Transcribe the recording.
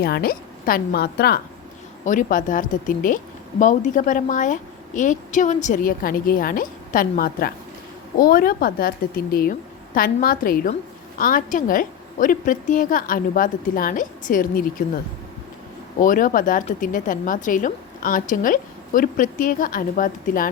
ആണ് തന്മാത്ര. ഒരു പദാർത്ഥത്തിൻ്റെ ഭൗതികപരമായ ഏറ്റവും ചെറിയ കണികയാണ് തന്മാത്ര. ഓരോ പദാർത്ഥത്തിൻ്റെയും തന്മാത്രയിലും ആറ്റങ്ങൾ ഒരു പ്രത്യേക അനുപാതത്തിലാണ് ചേർന്നിരിക്കുന്നത്. ഓരോ പദാർത്ഥത്തിൻ്റെ തന്മാത്രയിലും ആറ്റങ്ങൾ ഒരു പ്രത്യേക അനുപാതത്തിലാണ്.